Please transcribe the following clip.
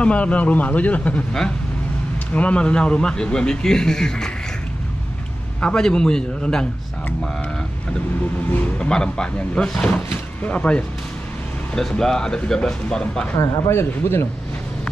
Sama rendang rumah lu, Jul. Hah? Sama rendang rumah. Ya gue yang bikin. Apa aja bumbunya, Jul? Rendang? Sama, ada bumbu-bumbu rempah-rempahnya yang jelas. Terus apa aja? Ada sebelah, ada 13 rempah-rempah. Nah, apa aja tuh? Sebutin dong.